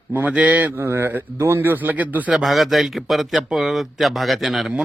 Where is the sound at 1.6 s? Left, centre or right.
Right.